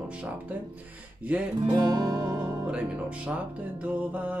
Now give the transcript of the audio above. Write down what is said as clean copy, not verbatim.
7, E, O, Re minor 7, Do,